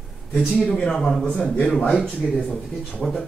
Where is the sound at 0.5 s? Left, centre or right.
Centre.